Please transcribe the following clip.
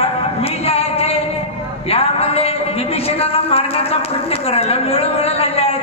मी जे आहे ते यामध्ये विभीषणाला मारण्याचा प्रयत्न करायला वेळोवेळेला जे आहे.